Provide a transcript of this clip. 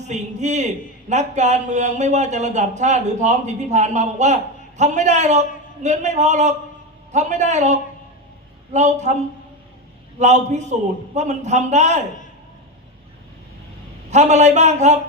สิ่งที่นักการเมืองไม่ว่าจะระดับชาติหรือท้องถิ่นที่ผ่านมาบอกว่าทำไม่ได้หรอกเงินไม่พอหรอกทำไม่ได้หรอก เราพิสูจน์ว่ามันทำได้ ทำอะไรบ้างครับ